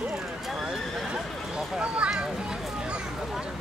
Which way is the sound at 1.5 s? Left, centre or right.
Right.